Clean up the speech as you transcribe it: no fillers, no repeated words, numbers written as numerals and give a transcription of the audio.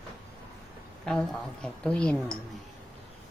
เราออกจากตู้เย็นใหม่ๆ